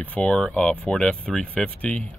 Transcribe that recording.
Ford F-350.